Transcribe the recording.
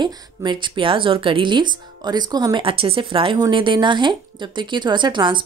मिर्च, प्याज और करी लीव्स, और इसको हमें अच्छे से फ्राई होने देना है जब तक ये थोड़ा सा।